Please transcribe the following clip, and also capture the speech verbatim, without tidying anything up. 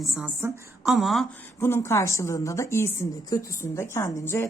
insansın. Ama bunun karşılığında da iyisinde kötüsünde kendince.